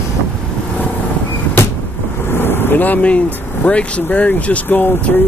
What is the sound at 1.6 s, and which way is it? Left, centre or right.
Vehicle, left.